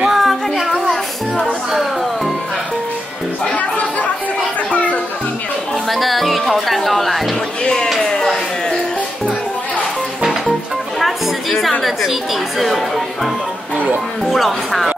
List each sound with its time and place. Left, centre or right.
0.1 s music: centre
3.5 s chatter: left
5.9 s music: centre
7.6 s a sound: centre
11.0 s music: centre
11.8 s speech: centre